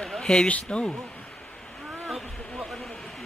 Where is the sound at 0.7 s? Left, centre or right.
Centre.